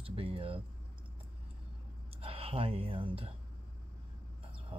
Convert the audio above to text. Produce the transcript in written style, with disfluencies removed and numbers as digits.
To be a high-end.